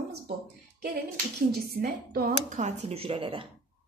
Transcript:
Bu. Gelelim ikincisine, doğal katil hücrelere.